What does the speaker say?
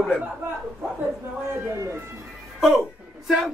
Problem. Oh, sɛ.